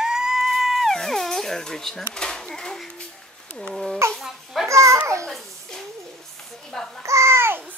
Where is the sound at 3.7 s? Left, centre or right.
Centre.